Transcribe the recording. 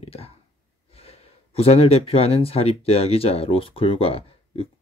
부산을 대표하는 사립대학이자 로스쿨과.